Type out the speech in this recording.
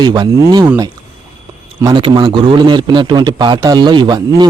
ఇవన్నీ ఉన్నాయి. మనకి మన గురువులు నేర్పినటువంటి పాఠాల్లో ఇవన్నీ.